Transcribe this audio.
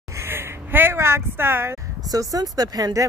Hey, rock stars. So since the pandemic,